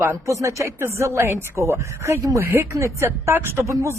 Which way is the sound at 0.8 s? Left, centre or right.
Right.